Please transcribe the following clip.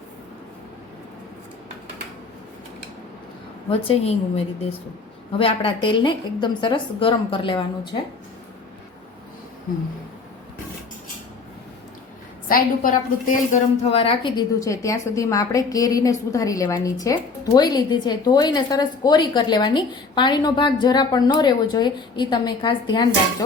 વચ્ચે હિંગ ઉમેરી દઈશું. હવે આપણા તેલને એકદમ સરસ ગરમ કરી લેવાનું છે. સાઈડ ઉપર આપણું તેલ ગરમ થવા રાખી દીધું છે. ત્યાં સુધીમાં આપણે કેરીને સુધારી લેવાની છે. ધોઈ લીધી છે. ધોઈને સરસ કોરી કરી લેવાની. પાણીનો ભાગ જરા પણ ન રહેવો જોઈએ, એ તમે ખાસ ધ્યાન રાખજો.